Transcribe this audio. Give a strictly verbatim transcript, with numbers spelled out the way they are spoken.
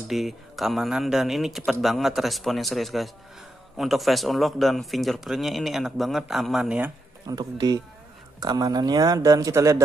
Di keamanan, dan ini cepat banget responnya, serius guys. Untuk face unlock dan fingerprintnya ini enak banget, aman ya untuk di keamanannya. Dan kita lihat.